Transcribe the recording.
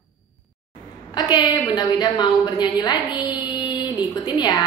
Oke, Bunda Wida mau bernyanyi lagi. Diikutin ya.